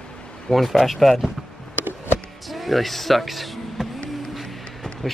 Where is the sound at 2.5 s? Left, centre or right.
Centre.